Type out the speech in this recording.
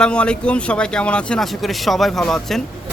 আসসালামু আলাইকুম, সবাই কেমন আছেন? আশা করি সবাই ভালো আছেন।